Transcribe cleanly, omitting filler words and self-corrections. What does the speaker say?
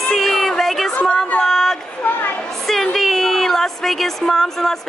See Vegas Mom Blog, Cindy, Las Vegas Moms in Las